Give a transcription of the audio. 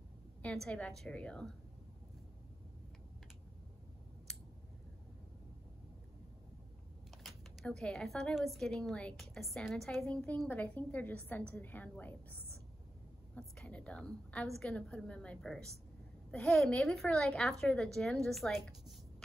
Antibacterial. Okay, I thought I was getting like a sanitizing thing, but I think they're just scented hand wipes. That's kind of dumb. I was gonna put them in my purse. But hey, maybe for like after the gym, just like